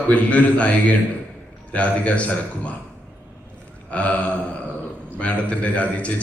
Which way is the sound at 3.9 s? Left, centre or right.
Left.